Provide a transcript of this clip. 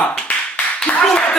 Kuva.